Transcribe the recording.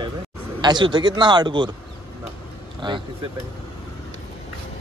ऐसे होता है कितना हार्डकोर। ना। हाँ। इससे पहले।